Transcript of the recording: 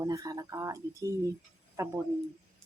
นะคะ แล้วก็อยู่ที่ตำบล